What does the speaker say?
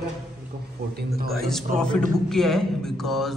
14। Guys, profit book KIA है because.